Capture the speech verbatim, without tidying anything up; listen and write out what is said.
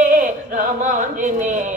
Ramanjaneya.